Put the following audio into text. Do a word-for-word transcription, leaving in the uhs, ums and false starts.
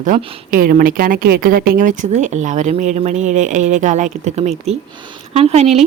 ഏഴ് മണിക്കാണ് cake cutting വെച്ചത്. എല്ലാവരും ഏഴ് മണി ഏഴ് ഏഴേകാലായപ്പോഴത്തേക്കും എത്തി. And finally.